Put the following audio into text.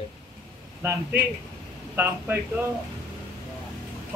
Nanti sampai ke.